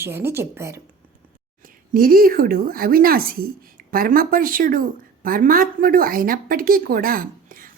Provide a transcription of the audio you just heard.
విషయాన్ని చెప్పారు. నిరీహుడు అవినాశి, పరమపురుషుడు, పరమాత్ముడు అయినప్పటికీ కూడా.